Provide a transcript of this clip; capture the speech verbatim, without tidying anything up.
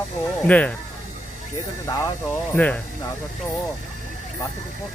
하고 네. 얘들도 나와서 네. 나와서 또 마스크.